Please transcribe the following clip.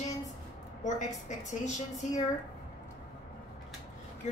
Or expectations here. You're